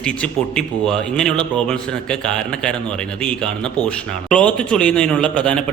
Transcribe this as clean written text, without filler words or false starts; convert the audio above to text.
Stitch പൊട്ടിപ്പോവുക, ഇങ്ങനെയുള്ള പ്രോബ്ലംസിനൊക്കെ കാരണക്കാരെന്ന് പറയുന്നത് ഈ കാണുന്ന പോർഷനാണ്. ക്ലോത്ത് ചുളിയുന്നതിനുള്ള പ്രധാനപ്പെട്ട